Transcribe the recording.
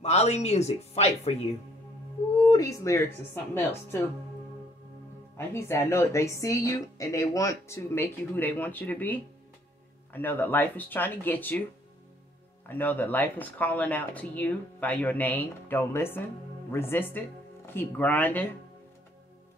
Mali Music, Fight For You. Ooh, these lyrics are something else too. Like he said, I know they see you and they want to make you who they want you to be. I know that life is trying to get you. I know that life is calling out to you by your name. Don't listen. Resist it. Keep grinding.